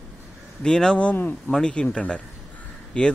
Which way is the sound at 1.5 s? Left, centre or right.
Centre.